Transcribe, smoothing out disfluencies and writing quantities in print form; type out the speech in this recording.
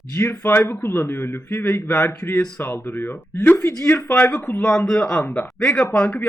Gear 5'ı kullanıyor Luffy ve Valkyrie'ye saldırıyor. Luffy Gear 5'ı kullandığı anda Vegapunk'ı bir